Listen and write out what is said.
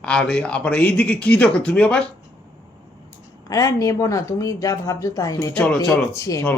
আরে আবার এইদিকে কি দেখো তুমি আবার? আরে আর নেবো না, তুমি যা ভাবছো তাই না। এটা তুমি চলো চলো দেখছি। চলো।